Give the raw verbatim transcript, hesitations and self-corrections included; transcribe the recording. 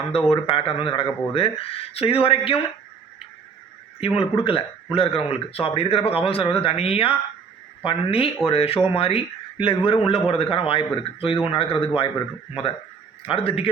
அந்த ஒரு பேட்டர்ன் வந்து நடக்க போகுது. ஸோ இது வரைக்கும் இவங்களுக்கு கொடுக்கல உள்ளே இருக்கிறவங்களுக்கு. ஸோ அப்படி இருக்கிறப்ப கமல் சார் வந்து தனியாக பண்ணி ஒரு ஷோ மாதிரி, இல்லை இவரும் உள்ளே போகிறதுக்கான வாய்ப்பு இருக்குது. ஸோ இது ஒன்று நடக்கிறதுக்கு வாய்ப்பு இருக்குது. முத அடுத்து டிக்கெட்.